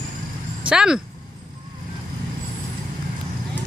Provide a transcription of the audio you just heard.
Sam!